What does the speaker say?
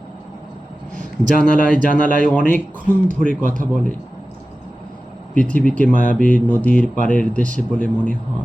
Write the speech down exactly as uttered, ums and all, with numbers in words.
জানালায় জানালায় অনেকক্ষণ ধরে কথা বলে। পৃথিবীকে মায়াবী নদীর পাড়ের দেশে বলে মনে হয়।